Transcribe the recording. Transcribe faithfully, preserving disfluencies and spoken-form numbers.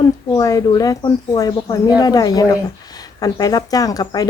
คนป่วยดูแลคนป่วยบ่ค่อยมีรายได้หยังดอกค่ะคันไปรับจ้างก็ไป